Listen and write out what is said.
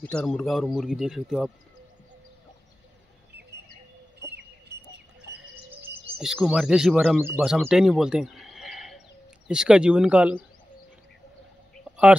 Star मुर्गा और मुर्गी देख सकते हो आप। इसको हमारे देसी भाषा में टहनी बोलते हैं। इसका जीवन काल 8।